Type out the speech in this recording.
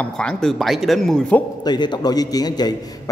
Khoảng từ 7 cho đến 10 phút tùy theo tốc độ di chuyển anh chị.